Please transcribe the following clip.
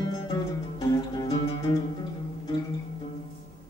(no speech)